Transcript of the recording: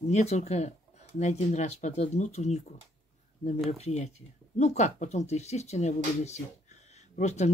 Мне только на один раз под одну тунику на мероприятие. Ну как, потом-то, естественно, я буду носить. Просто.